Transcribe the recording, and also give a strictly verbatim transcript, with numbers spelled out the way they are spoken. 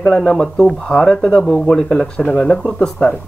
ಮತ್ತು ಭಾರತದ ಭೌಗೋಳಿಕ ಲಕ್ಷಣಗಳನ್ನು ಗುರುತಿಸ್ತಾರೆ.